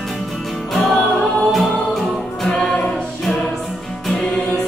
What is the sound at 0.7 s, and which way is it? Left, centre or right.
Music, centre.